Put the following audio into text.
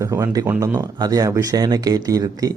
വണ്ടി കൊണ്ടുവന്നു. അതേ അഭിഷേകനെ കയറ്റിയിരുത്തി.